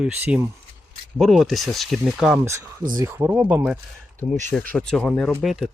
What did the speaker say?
Всім боротися з шкідниками, зі хворобами, тому що якщо цього не робити,